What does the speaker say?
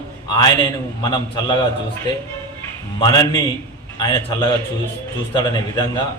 ఆయనను మనం చల్లగా చూస్తే మనల్ని ఆయన చల్లగా చూస్తాడనే విధంగా.